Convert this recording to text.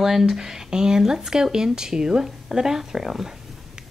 And let's go into the bathroom.